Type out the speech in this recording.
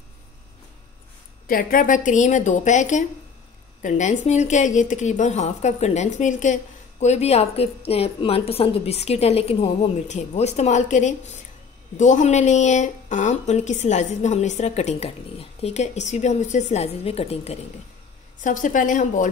Tetra pack cream है, 2 pack है। Condense milk है, ये तकरीबन half cup condense milk है। कोई भी आपके मनपसंद बिस्किट है लेकिन हो वो मीठे, वो इस्तेमाल करें। 2 हमने लिए हैं आम, उनकी स्लाइसेस में हमने इस तरह कटिंग कर ली है, ठीक है। इसकी भी हम इससे स्लाइसेस में कटिंग करेंगे। सबसे पहले हम बॉल।